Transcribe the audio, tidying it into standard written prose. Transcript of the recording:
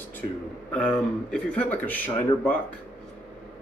Too. If you've had like a Shiner Bock,